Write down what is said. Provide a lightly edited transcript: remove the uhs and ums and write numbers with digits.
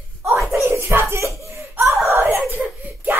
Oh, I thought you dropped it. Oh, I got